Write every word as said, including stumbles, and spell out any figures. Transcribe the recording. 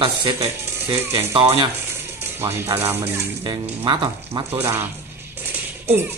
Ta sẽ sẽ càng to nha. Và hiện tại là mình đang mát rồi, mát tối đa. Uh.